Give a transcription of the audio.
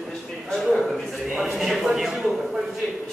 Hai, nu. Pare Bine, poftim. Pare.